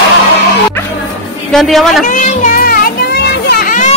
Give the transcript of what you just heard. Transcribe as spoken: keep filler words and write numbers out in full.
Ganti yang mana?